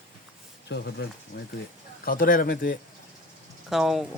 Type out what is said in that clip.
ช่วยเพิ่นเบิ่งแม่ตุ้ยเขาตัวได้แล้วแม่ตุ้ย เขา